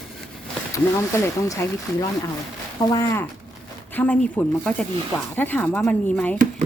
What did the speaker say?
แม่อ้อมก็เลยต้องใช้วิธีร่อนเอา เพราะว่า ถ้าไม่มีฝุ่นมันก็จะดีกว่า ถ้าถามว่ามันมีไหม